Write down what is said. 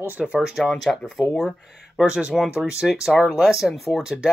To 1 John chapter 4, verses 1 through 6. Our lesson for today.